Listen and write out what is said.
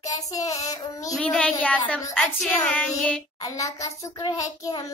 कैसे हैं? उम्मीद है कि आप सब अच्छे होंगे। अल्लाह का शुक्र है कि हम।